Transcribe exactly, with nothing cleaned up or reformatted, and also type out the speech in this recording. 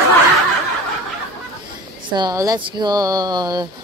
So, let's go.